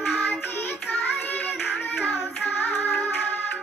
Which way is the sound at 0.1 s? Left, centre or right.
Left.